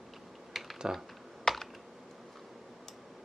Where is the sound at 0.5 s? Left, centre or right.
Centre.